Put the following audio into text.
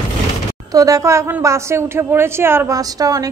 তো দেখো এখন বাসে উঠে পড়েছি, আর বাসটা অনেক।